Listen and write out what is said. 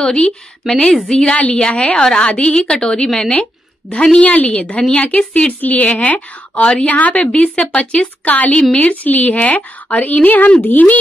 कटोरी मैंने जीरा लिया है और आधी ही कटोरी मैंने धनिया लिए, धनिया के सीड्स लिए हैं। और यहाँ पे 20 से 25 काली मिर्च ली है और इन्हें हम धीमी